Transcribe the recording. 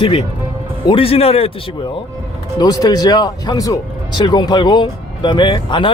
TV 오리지널의 뜻이고요. 노스텔지아 향수 7080, 그 다음에.